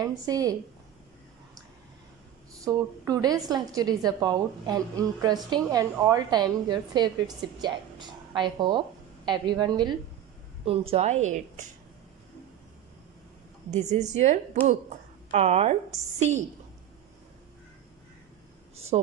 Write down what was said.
And Zaib. So today's lecture is about an interesting and all-time your favorite subject. I hope everyone will enjoy it. This is your book, Art C. So